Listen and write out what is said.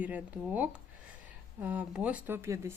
Рядок, бо 150.